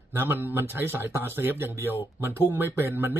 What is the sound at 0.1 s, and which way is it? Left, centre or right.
Speech, right.